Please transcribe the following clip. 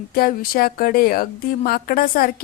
त्या विषयाकडे अगदी माकडासारखे.